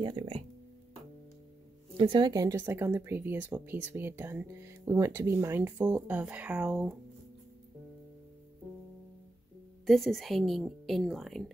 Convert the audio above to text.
The other way. And so again, just like on the previous piece we had done, we want to be mindful of how this is hanging in line.